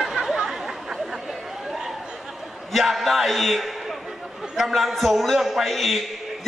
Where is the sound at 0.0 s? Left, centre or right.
Centre.